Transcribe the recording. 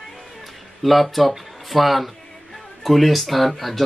Laptop fan cooling stand.